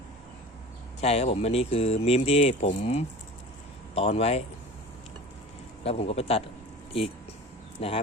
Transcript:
ใช่ครับผมอันนี้คือมีมที่ผม ตอนไว้ แล้วผมก็ไปตัดอีก นะครับ